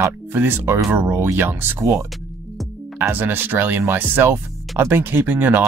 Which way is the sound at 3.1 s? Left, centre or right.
Right.